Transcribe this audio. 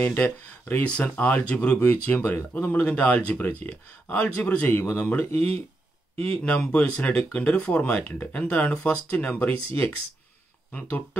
അതിന്റെ reason algebra ഉപയോഗിച്ച് ചെയ്യാൻ പറയുന്നത്. അപ്പോൾ നമ്മളിതിന്റെ ആൾജിബ്ര ചെയ്യുക. ആൾജിബ്ര ചെയ്യുമ്പോൾ നമ്മൾ ഈ നമ്പേഴ്സിന് എടുക്കേണ്ട ഒരു ഫോർമാറ്റ് ഉണ്ട്. എന്താണ്? First number is X. തൊട്ട്